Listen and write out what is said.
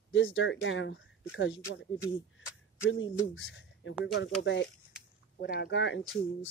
this dirt down because you want it to be really loose. And we're going to go back with our garden tools.